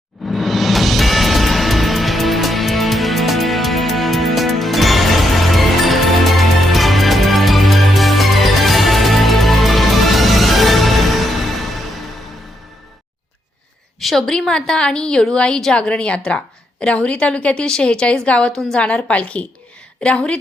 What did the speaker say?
शबरी माता आणि येळूआई जागरण यात्रा राहुरी तालुक्यातील 46 गावातून जाणार पालखी. राहुरी.